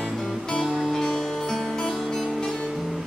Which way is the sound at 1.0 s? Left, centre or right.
Centre.